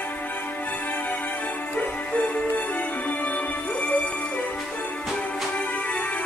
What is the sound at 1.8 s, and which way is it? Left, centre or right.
Music, left.